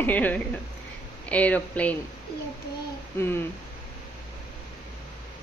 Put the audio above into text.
Aeroplane.